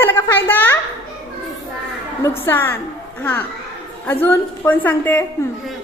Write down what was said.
झालं का फायदा? नुकसान. हा, अजून कोण सांगते?